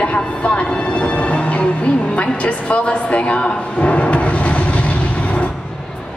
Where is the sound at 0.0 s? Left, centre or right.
Left.